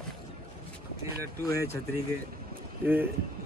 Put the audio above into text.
ये लट्टू है छतरी के। ये।